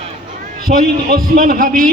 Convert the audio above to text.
Shahid Osman Hadi.